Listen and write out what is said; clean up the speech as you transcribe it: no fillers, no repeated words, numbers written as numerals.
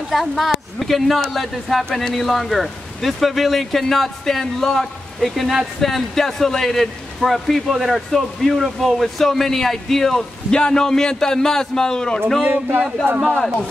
Más. We cannot let this happen any longer. This pavilion cannot stand locked. It cannot stand desolated for a people that are so beautiful with so many ideals. Ya no mientas más, Maduro. No mientas más.